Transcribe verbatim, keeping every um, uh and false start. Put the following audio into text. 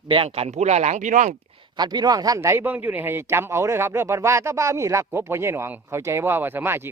แบ่งกันผู้ละหลังพี่น้องคันพี่น้องท่านใดเบิ่งอยู่นี่ให้จำเอาเด้อครับเด้อบัดว่าตะบ้ามีลักกบพ่อใหญ่หนองเข้าใจว่าว่าสมาชิก